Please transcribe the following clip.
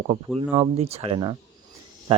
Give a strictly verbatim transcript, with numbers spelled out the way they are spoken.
নৌকা ফুল না অবধি ছাড়ে না। তাই।